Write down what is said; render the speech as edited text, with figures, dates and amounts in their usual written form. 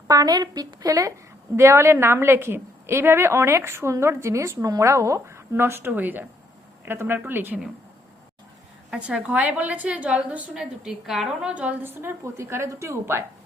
পানের পিক ফেলে দেওয়ালে নাম লেখে। এইভাবে অনেক সুন্দর জিনিস নোংরা ও নষ্ট হয়ে যায়। এটা তোমরা একটু লিখে নিও। আচ্ছা, ঘয়ে বলেছে জল দূষণের দুটি কারণ ও জল দূষণের প্রতিকারের দুটি উপায়।